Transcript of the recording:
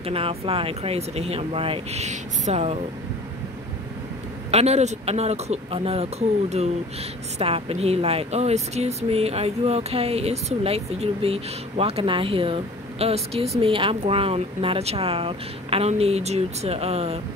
All fly and crazy to him, right? So another cool dude stopped, and he like, oh, excuse me, are you okay? It's too late for you to be walking out here. Oh, excuse me, I'm grown, not a child. I don't need you to